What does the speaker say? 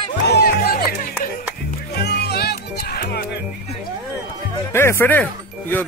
ए फेरि यो।